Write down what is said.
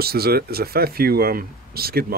There's a fair few skid marks.